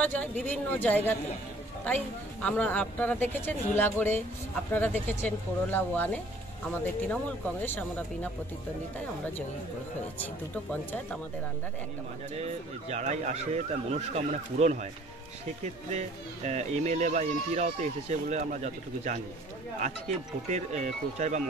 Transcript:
যায় বিভিন্ন জায়গাতে। তাই আপনারা দেখেছেন ধুলাগড়ে, আপনারা দেখেছেন কোরলা ওয়ানে আমাদের তৃণমূল কংগ্রেস, আমরা বিনা প্রতিদ্বন্দ্বিতায় আমরা জয়ী হয়েছি। দুটো পঞ্চায়েত আমাদের আন্ডারে, একটা পঞ্চায়েত। যারাই আসে তার মনস্কামনা পূরণ হয়, সেক্ষেত্রে এমএলএ বা এমপিরাও তো এসেছে বলে আমরা যতটুকু জানি। আজকে ভোটের প্রচার বা